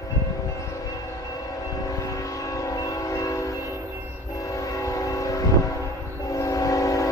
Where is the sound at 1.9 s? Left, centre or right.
Left.